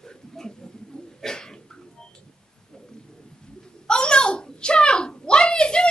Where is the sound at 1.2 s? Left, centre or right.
Centre.